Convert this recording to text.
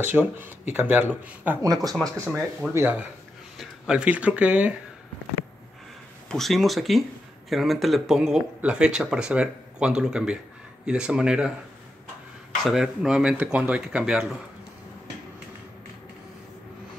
Y cambiarlo. Ah, una cosa más que se me olvidaba. Al filtro que pusimos aquí, generalmente le pongo la fecha para saber cuándo lo cambié. Y de esa manera saber nuevamente cuándo hay que cambiarlo.